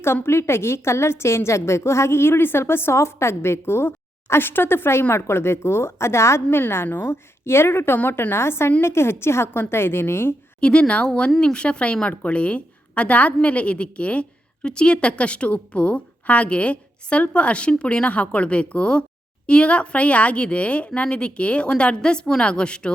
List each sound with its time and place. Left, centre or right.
0.0 s a woman's voice: left
10.6 s a woman's voice: centre